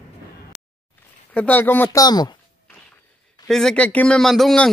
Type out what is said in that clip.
¿Qué tal? ¿Cómo estamos? Dice que aquí me mandó un